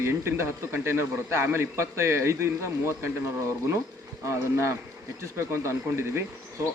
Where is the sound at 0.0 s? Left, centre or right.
Right.